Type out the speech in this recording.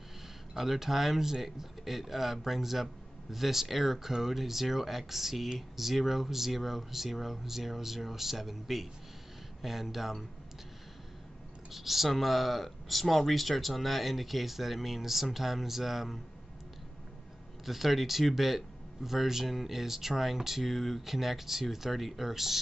Other times it brings up this error code 0xC000007B, and some small research on that indicates that it means sometimes the 32-bit version is trying to connect to 30 or